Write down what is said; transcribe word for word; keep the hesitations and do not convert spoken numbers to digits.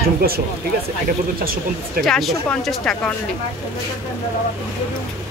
ঝুমকা সহ, ঠিক আছে? এটা পড়বে চারশো পঞ্চাশ টাকা। চারশো পঞ্চাশ টাকা অনলি।